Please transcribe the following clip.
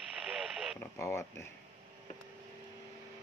Berapa watt deh.